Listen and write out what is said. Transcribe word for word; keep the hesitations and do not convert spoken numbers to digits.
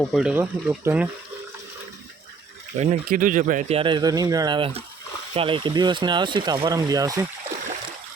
પડ્યો હતો ડૉક્ટરને. તો એને કીધું છે, ભાઈ, અત્યારે તો નહીં મેળ આવે, ચાલે કે દિવસને આવશે કાં પરમ દી આવશે.